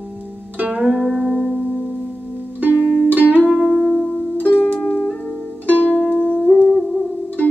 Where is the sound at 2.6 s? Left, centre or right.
Right.